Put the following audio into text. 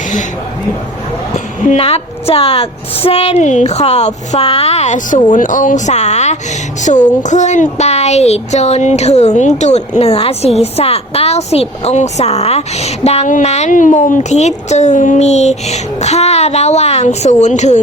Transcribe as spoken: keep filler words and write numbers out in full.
นับจากเส้นขอบฟ้า ศูนย์ องศา สูงขึ้นไปจนถึงจุดเหนือศีรษะ เก้าสิบ องศา ดังนั้นมุมทิศจึงมีค่าระหว่าง ศูนย์ ถึง